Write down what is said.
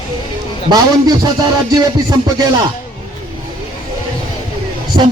52 दिवसाचा राज्यव्यापी संप केला.